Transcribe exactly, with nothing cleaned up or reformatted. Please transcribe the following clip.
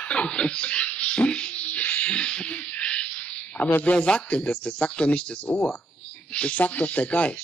Aber wer sagt denn das? Das sagt doch nicht das Ohr. Das sagt doch der Geist.